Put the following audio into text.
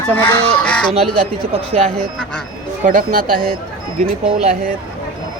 त्याच्यामध्ये सोनाली जातीचे पक्षी आहेत, कडकनाथ आहेत, गिनीफाऊल आहेत.